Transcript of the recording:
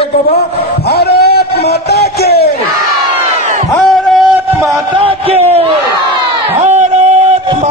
ক'ব, ভাৰত মাতা কে, ভাৰত মাতা কে, ভাৰত।